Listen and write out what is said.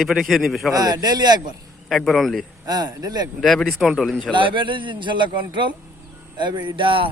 পেটে খেয়ে নিবে সকালে। হ্যাঁ, ডেইলি একবার। একবার অনলি। হ্যাঁ, ডেইলি একবার। ডায়াবেটিস কন্ট্রোল ইনশাআল্লাহ। ডায়াবেটিস ইনশাল্লাহ কন্ট্রোল। এটা।